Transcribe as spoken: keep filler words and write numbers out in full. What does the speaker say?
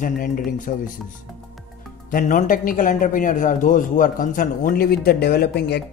And rendering services. Then non-technical entrepreneurs are those who are concerned only with the developing